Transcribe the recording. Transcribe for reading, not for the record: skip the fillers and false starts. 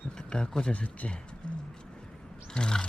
딱 꽂아졌지. 아.